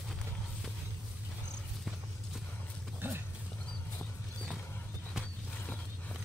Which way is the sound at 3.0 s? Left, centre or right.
Right.